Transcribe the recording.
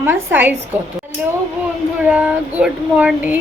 আমার সাইজ কত? হ্যালো বন্ধুরা, গুড মর্নিং।